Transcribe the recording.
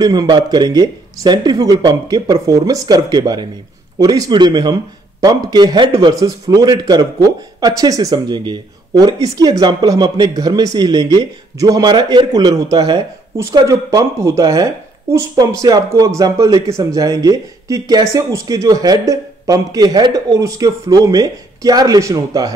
में हम बात करेंगे सेंट्रीफ्यूगल पंप के परफॉर्मेंस कर्व के बारे में और इस वीडियो में हम पंप के head versus flow rate curve को अच्छे से समझेंगे और इसकी एग्जांपल हम अपने घर में से ही लेंगे। जो हमारा एयर कूलर होता है उसका जो पंप होता है उस पंप से आपको एग्जांपल लेके समझाएंगे कि कैसे उसके जो हेड, पंप के हेड और उसके फ्लो में क्या रिलेशन होता है।